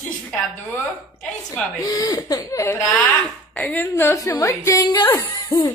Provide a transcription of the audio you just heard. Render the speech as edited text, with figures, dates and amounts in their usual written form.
Liquidificador. Que é isso, mamãe? Pra... É que não chama Kenga.